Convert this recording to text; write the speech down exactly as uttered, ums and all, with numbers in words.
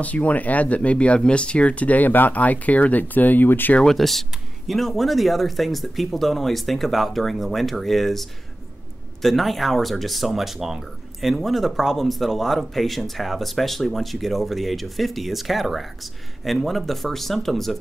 You want to add that maybe I've missed here today about eye care that uh, you would share with us? You know, one of the other things that people don't always think about during the winter is the night hours are just so much longer. And one of the problems that a lot of patients have, especially once you get over the age of fifty, is cataracts. And one of the first symptoms of